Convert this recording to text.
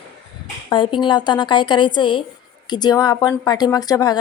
Piping लावताना काय करायचं आहे की जेव्हा आपण पाठीमागच्या भागाला.